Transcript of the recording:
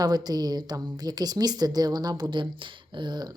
Ставити там в якесь місце, де вона буде.